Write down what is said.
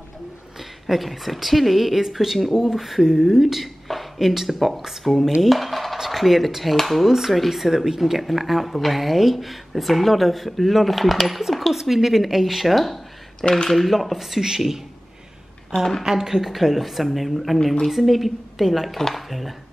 Okay, so Tilly is putting all the food into the box for me to clear the tables ready so that we can get them out the way. There's a lot of food here because of course we live in Asia. There is a lot of sushi and Coca-Cola for some unknown reason. Maybe they like Coca-Cola.